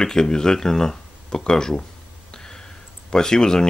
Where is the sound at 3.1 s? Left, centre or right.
Centre.